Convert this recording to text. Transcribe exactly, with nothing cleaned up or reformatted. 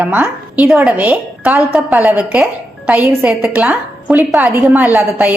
இதோடவே கால் cup அளவுக்கு தயிர் சேர்த்துக்கலாம். புளிப்பு அதிகமாக இல்லாத தயிர்.